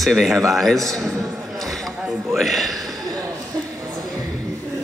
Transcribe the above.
Say they have eyes? Oh boy.